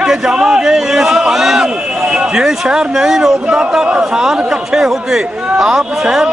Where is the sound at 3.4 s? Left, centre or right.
Right.